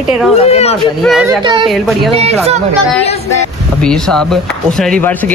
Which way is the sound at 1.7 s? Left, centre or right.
Centre.